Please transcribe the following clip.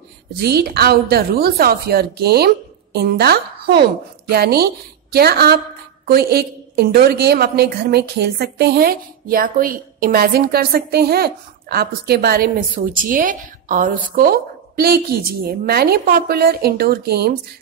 Read out the rules of your game in the home. यानी क्या आप कोई एक इंडोर गेम अपने घर में खेल सकते हैं या कोई इमेजिन कर सकते हैं? आप उसके बारे में सोचिए और उसको प्ले कीजिए। Many popular indoor games.